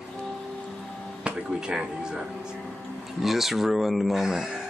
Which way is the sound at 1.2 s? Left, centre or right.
Centre.